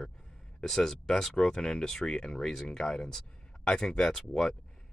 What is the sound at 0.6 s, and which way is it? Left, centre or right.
Speech, centre.